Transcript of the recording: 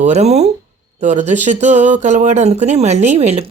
దూరదృష్టితో కలవాడు అనుకుని మళ్ళీ.